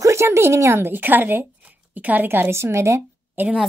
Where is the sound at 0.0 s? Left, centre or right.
Right.